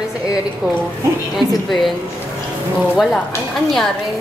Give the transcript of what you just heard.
Si Erico, yan si Ben. Oh, wala. Anyari?